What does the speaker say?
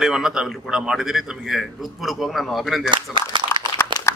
ಕಾರ್ಯವನ್ನ ತಾವೆಲ್ಲರೂ ಕೂಡ ಮಾಡಿದಿರಿ. ತಮಗೆ ಹೃತ್ಪೂರ್ವಕವಾಗಿ ನಾನು ಅಭಿನಂದನೆ ಸಲ್ಲಿಸ್ತೇನೆ.